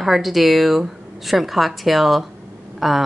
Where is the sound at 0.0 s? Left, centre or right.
Centre.